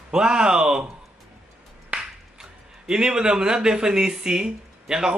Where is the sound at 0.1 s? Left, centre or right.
Centre.